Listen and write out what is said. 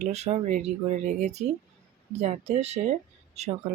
সব রেডি করে রেখেছি যাতে সে সকাল।